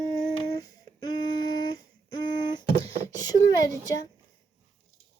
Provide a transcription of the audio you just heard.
Şunu vereceğim.